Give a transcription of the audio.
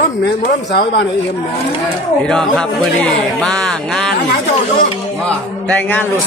แม่หมอลำสาวบ้านไอ้เอ็ม พี่น้องครับมื้อนี้มางาน แต่งงานลูก